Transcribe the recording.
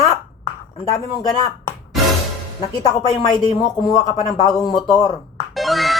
Ang dami mong ganap. Nakita ko pa yung My Day mo, kumuha ka pa ng bagong motor.